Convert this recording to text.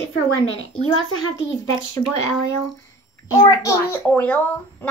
For 1 minute. You also have to use vegetable oil. Or any oil.